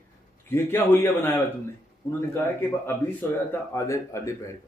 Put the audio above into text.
ये क्या हुलिया बनाया हुआ तुमने? उन्होंने कहा कि अभी सोया था आधे आधे पैर का।